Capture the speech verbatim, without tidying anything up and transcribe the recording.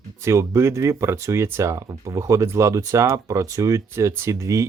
ці обидві, працює ця. Виходить з ладу ця, працюють ці дві.